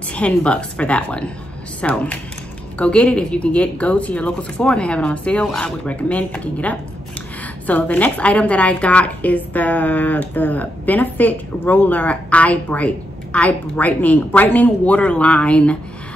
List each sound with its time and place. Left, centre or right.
0.1 s a woman's voice: centre